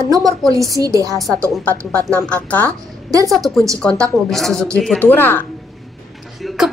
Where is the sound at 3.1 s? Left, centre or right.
Right.